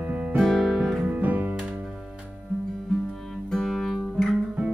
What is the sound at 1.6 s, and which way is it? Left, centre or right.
Music, right.